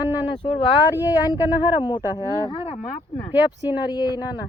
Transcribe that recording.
નાના છોડવા આ રે આનકા હારા મોટા હે. હારા માપના. ફેફસી ના રે નાના.